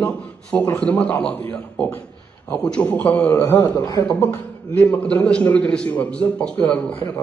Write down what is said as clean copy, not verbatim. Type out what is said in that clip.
فوق الخدمة تاع l'AADL. OK، راكم تشوفوا هذا الحيط بك اللي ما قدرناش نريغريسيوه بزاف parce que هذا الحيط.